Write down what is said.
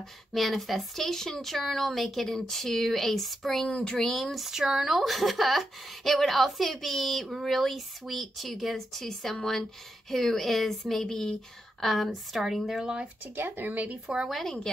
manifestation journal, make it into a spring dreams journal. It would also be really sweet to give to someone who is maybe starting their life together, maybe for a wedding gift.